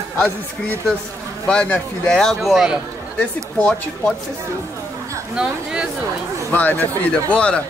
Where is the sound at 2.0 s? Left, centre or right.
Centre.